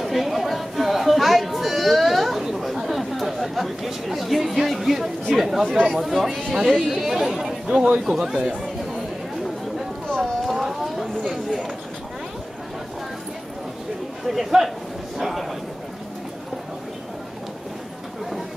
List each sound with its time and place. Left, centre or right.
0.0 s chatter: centre
5.3 s speech: centre
7.7 s speech: right
8.1 s speech: centre
10.1 s a sound: centre
14.2 s a man's voice: centre
15.1 s a sound: centre